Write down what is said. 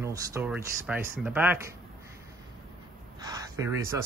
Storage space in the back. There is a